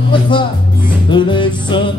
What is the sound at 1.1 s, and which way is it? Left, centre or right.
Music, centre.